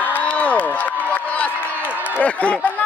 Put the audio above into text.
2012 ini.